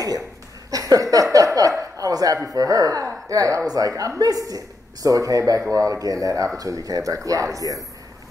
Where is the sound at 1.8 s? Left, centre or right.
Right.